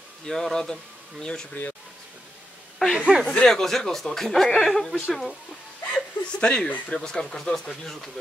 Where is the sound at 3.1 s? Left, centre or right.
Centre.